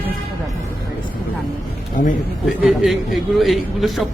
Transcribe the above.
ব্যবহার করতে পারি, আমি এগুলো সব।